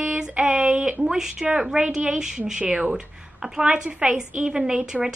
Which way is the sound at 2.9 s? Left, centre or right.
Centre.